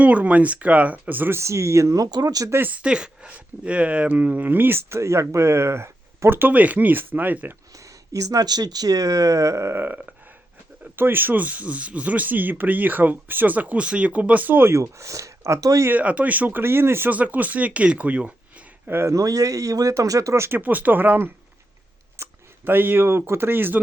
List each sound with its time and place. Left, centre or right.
0.0 s speech: right
1.4 s speech: right
2.0 s speech: right
2.5 s speech: right
2.7 s speech: centre
7.8 s speech: right
14.8 s speech: right
15.9 s speech: right
17.1 s speech: right
18.9 s speech: right
19.1 s speech: right
20.6 s speech: right
22.2 s a sound: right
22.6 s speech: right